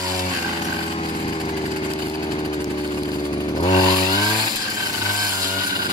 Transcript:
(no speech)